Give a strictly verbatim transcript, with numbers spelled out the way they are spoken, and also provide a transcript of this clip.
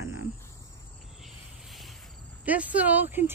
On them. This little container.